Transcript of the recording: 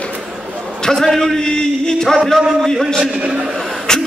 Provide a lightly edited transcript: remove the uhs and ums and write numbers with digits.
자살률이 이 대한민국의 현실.